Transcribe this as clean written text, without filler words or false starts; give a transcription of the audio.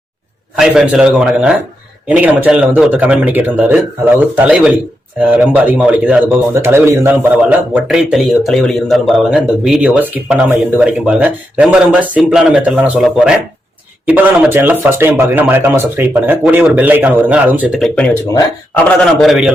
Hi friends, எல்லாருக்கும் வணக்கங்க. இன்னைக்கு நம்ம சேனல்ல வந்து ஒருத்தர் கமெண்ட் பண்ணி கேட்டிருந்தாரு. அதாவது தலைவலி ரொம்ப அதிகமாக வலிக்குது, அது போக வந்து தலைவலி இருந்தாலும் பரவாயில்ல, ஒற்றை தலைவலி இருந்தாலும் பரவாயில்லைங்க, இந்த வீடியோவை ஸ்கிப் பண்ணாம எண்டு வரைக்கும் பாருங்க. ரொம்ப ரொம்ப சிம்பிளான மெத்தட்ல நான் சொல்ல போறேன். இப்பதான் நம்ம சேனல்ல ஃபர்ஸ்ட் டைம் பாக்குறீங்கன்னா மறக்காம சப்ஸ்கிரைப் பண்ணுங்க. கூடவே ஒரு பெல் ஐக்கான் வருங்க, அதுவும் சேர்த்து கிளிக் பண்ணி வச்சுக்கோங்க. அப்புறம் தான் நான் போற வீடியோ.